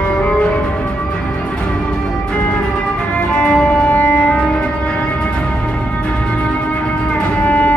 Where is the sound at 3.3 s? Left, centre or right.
Centre.